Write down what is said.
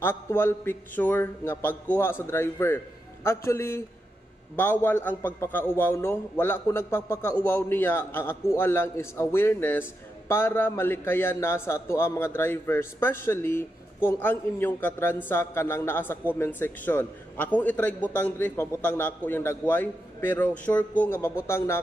Actual picture nga pagkuha sa driver. Actually, bawal ang pagpakauwaw, no? Wala ko nagpapakauwaw niya, ang ako lang is awareness para malikayan na sa ato ang mga driver, especially kung ang inyong katransa kanang naa sa comment section. Akong itry butang drift, mabutang na ako yung dagway, pero sure ko nga mabutang na.